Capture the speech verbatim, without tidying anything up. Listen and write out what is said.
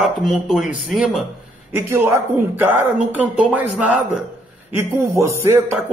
Montou em cima e que lá com o cara não cantou mais nada. E com você tá com